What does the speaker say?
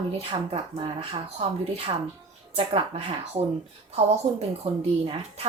ยุติธรรมกลับมานะคะ ความยุติธรรมจะกลับมาหาคุณ เพราะว่าคุณเป็นคนดีนะ